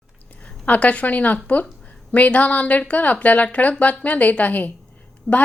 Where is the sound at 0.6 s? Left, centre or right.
Left.